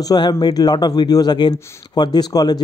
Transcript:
Also have made a lot of videos again for this college.